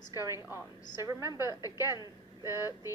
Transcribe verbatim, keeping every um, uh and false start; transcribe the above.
Going on. So remember, again, the, the